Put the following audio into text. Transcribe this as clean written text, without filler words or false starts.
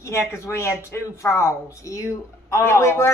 Yeah, because we had two falls. You all. And we